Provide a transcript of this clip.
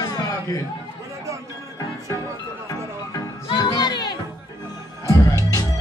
Talking. All right.